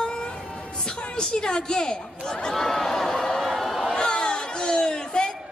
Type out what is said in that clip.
성실하게. 하나, 둘, 셋.